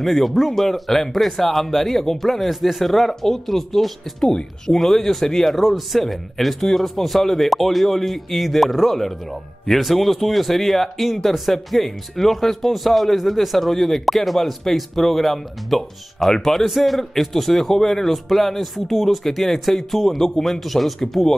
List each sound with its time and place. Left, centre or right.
0.0 s speech: centre